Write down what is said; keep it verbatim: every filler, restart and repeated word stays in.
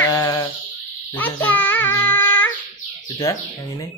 Sudah, Dadah. Sudah, yang ini.